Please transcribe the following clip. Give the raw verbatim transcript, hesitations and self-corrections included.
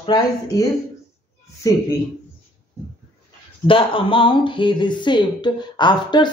Price is C P. The amount he received after